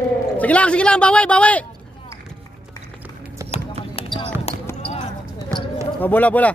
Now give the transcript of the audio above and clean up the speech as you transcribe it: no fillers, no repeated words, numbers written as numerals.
Sige lang, bawi, bawi. Oh, bola, bola.